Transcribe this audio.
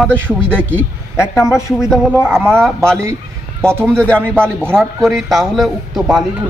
আমাদের সুবিধা কি? এক নম্বর সুবিধা হলো, আমরা বালি প্রথম যদি আমি বালি ভরাট করি তাহলে উক্ত বালিগুলো।